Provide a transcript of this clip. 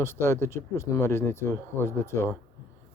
Ставити чи плюс, нема різниці ось до цього.